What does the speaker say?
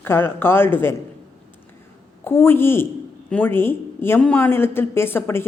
Caldwell. Gooey மொழி எம்மாநிலத்தில் பேசப்படுகிறது?